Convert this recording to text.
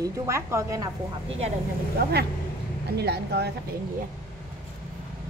Chú bác coi cây nào phù hợp với gia đình thì mình chốt ha. Anh đi lại anh coi khách điện gì.